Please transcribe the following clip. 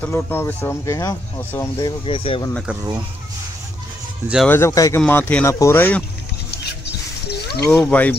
तो लौटो अभी शिवम के यहाँ, और शिवम देखो कैसे बंद कर रहा हूँ। जब जब कहे के माथे ना फोड़ रही हो। ओ भाई।